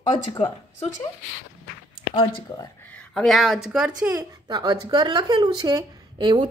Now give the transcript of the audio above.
અજગર. શું છે? અજગર. હવે આ અજગર છે, તો આ અજગર લખેલું છે એવું.